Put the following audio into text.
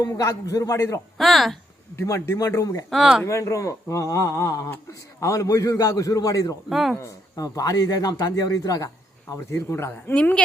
ರೂಮ್ಗೆ ಹಾಕಿ ಶುರು ಮಾಡಿದ್ರು. ಡಿಮಾಂಡ್ ರೂಮ್ಗೆ. Remind room. ಹಾಂ ಹಾಂ ಹಾಂ ಹಾಂ ಆಮೇಲೆ ಮೈಸೂರಿಗೆ ಹಾಕಿ ಶುರು ಮಾಡಿದ್ರು. ಭಾರಿ ಇದೆ. ನಮ್ಮ ತಂದೆಯವರು ಇದ್ರಾಗ, ಅವ್ರು ತೀರ್ಕೊಂಡ್ರಾಗ. ನಿಮ್ಗೆ.